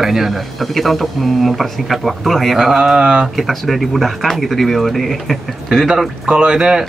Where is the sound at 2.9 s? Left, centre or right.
Centre.